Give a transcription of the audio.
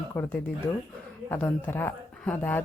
ಕೊಡ್ತಿದ್ದಿದ್ದು. ಅದೊಂಥರ ಅದಾದ.